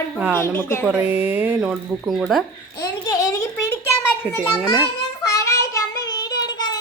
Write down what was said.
നമുക്ക് കുറേ നോട്ട്ബുക്കും കൂടെ എനിക്ക് പിടിക്കാൻ കിട്ടി. അങ്ങനെ. പറ്റുന്നില്ല. അമ്മ, എന്നെ സഹായിക്ക്. അമ്മ വീഡിയോ എടുക്കാൻ.